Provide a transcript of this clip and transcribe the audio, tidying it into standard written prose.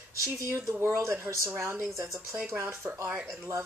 She viewed the world and her surroundings as a playground for art and love.